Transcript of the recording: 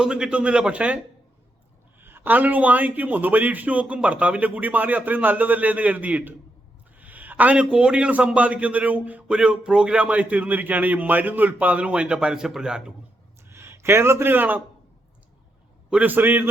ഒന്നും കിട്ടുന്നില്ല. പക്ഷേ ആളുകൾ വാങ്ങിക്കും, ഒന്ന് പരീക്ഷിച്ച് നോക്കും, ഭർത്താവിൻ്റെ കുടി മാറി അത്രയും നല്ലതല്ലേ എന്ന് കരുതിയിട്ട്. അങ്ങനെ കോടികൾ സമ്പാദിക്കുന്നൊരു പ്രോഗ്രാമായി തീർന്നിരിക്കുകയാണ് ഈ മരുന്ന് ഉൽപ്പാദനവും അതിൻ്റെ പരസ്യപ്രചാരണവും. കേരളത്തിൽ കാണാം, ഒരു സ്ത്രീ ഇരുന്ന്